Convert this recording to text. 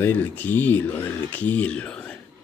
Del kilo, del kilo.